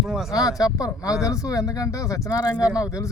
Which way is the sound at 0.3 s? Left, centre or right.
Left.